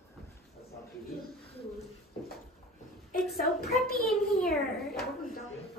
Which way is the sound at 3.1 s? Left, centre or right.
Left.